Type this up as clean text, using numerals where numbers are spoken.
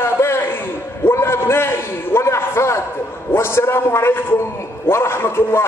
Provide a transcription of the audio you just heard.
الآباء والأبناء والأحفاد، والسلام عليكم ورحمة الله.